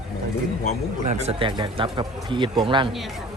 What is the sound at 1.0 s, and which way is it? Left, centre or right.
Speech, centre.